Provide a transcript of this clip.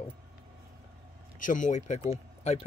Chamoy pickle. I